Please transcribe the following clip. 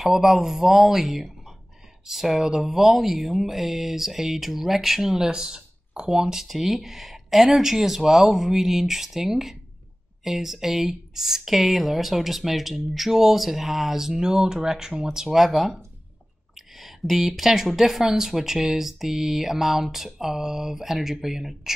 How about volume? So the volume is a directionless quantity. Energy as well, really interesting, is a scalar, so just measured in joules. It has no direction whatsoever. The potential difference, which is the amount of energy per unit